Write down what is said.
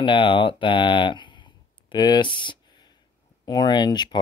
Found out that this orange